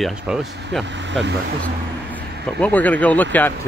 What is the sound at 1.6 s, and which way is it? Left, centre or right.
Speech, centre.